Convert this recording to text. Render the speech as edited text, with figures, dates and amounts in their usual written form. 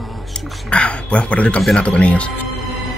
Podemos perder el campeonato con ellos.